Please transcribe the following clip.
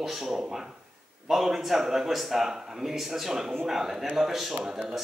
Corso Roma, valorizzata da questa amministrazione comunale nella persona del